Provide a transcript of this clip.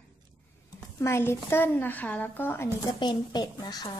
My Little นะคะ แล้วก็อันนี้จะเป็นเป็ดนะคะ